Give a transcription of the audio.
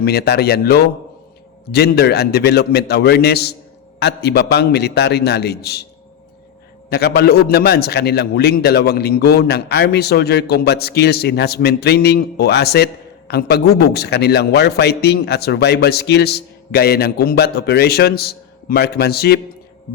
Humanitarian law, gender and development awareness, at iba pang military knowledge. Nakapaloob naman sa kanilang huling 2 linggo ng Army Soldier Combat Skills Enhancement Training o ASET ang paghubog sa kanilang warfighting at survival skills gaya ng combat operations, marksmanship,